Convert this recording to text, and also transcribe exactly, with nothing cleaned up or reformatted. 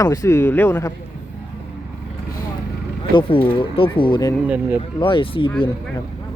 มันก็ซื้อเร็วนะครับ ตัวผู้ตัวผู้เนี่ยเนี่ยร้อยสี่หมื่นนะครับ